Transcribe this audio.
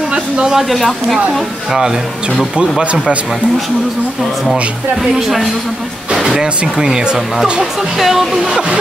Ne znam da li radi, ali jako mi je cool. Radi. Ćemo da ubacimo pesmu neku. Možemo da uzmemo pesmu. Može. Ja želim da uzmem pesmu. Dancing Queen je sad naći. To sam htela da uzmem.